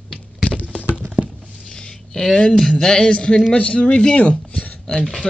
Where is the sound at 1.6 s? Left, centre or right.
Centre.